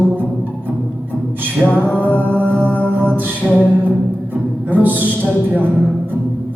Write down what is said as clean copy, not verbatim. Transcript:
Świat się rozszczepia.